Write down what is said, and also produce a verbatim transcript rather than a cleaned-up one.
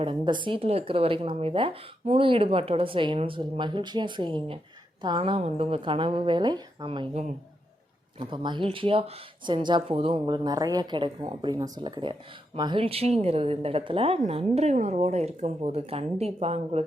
இந்த சீட்டில் இருக்கிற வரைக்கும் நம்ம இதை முழு ஈடுபாட்டோடு செய்யணும்னு சொல்லி மகிழ்ச்சியாக செய்யுங்க. தானாக வந்து உங்கள் கனவு வேலை அமையும். அப்போ மகிழ்ச்சியாக செஞ்சால் போதும், உங்களுக்கு நிறையா கிடைக்கும் அப்படின்னு நான் சொல்ல கிடையாது. மகிழ்ச்சிங்கிறது இந்த இடத்துல நன்றி உணர்வோடு இருக்கும்போது கண்டிப்பாக உங்களுக்கு.